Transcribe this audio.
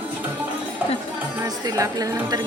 नसतील आपल्याला नंतर.